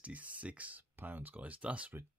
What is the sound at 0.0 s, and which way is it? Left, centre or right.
Speech, right.